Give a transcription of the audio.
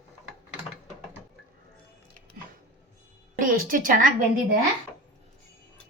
ನೋಡಿ ಎಷ್ಟು ಚೆನ್ನಾಗಿ ಬೆಂದಿದೆ.